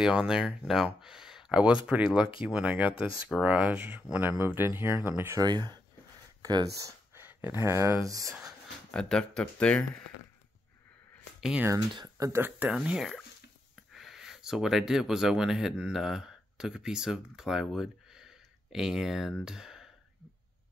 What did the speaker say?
On there. Now, I was pretty lucky when I got this garage when I moved in here. Let me show you, because it has a duct up there and a duct down here. So what I did was I went ahead and took a piece of plywood and